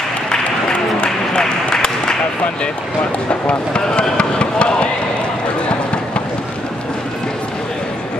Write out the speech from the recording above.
Have fun, Dave. Come on.